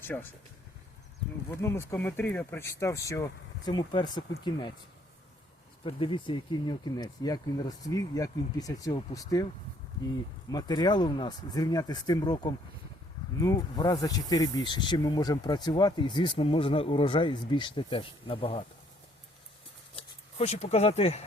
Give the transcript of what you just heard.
Чаша. Ну, в одному з коментарів я прочитав, що цьому персику кінець. Тепер дивіться, який в нього кінець, як він розцвів, як він після цього пустив. І матеріалу у нас зрівняти з тим роком, ну, в рази 4 більше, з чим ми можемо працювати, і, звісно, можна урожай збільшити теж набагато. Хочу показати.